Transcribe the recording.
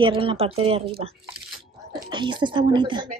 Cierre en la parte de arriba. Ay, esta está bonita.